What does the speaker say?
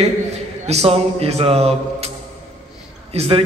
This song is dedicated.